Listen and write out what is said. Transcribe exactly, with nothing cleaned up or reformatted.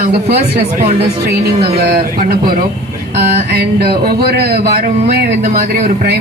நாங்கள் first responders training நாங்கள் பண்ண போகிறோம். அண்ட் ஒவ்வொரு வாரமுமே இந்த மாதிரி ஒரு பிரைம்.